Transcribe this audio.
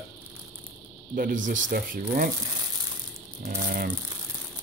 That is the stuff you want.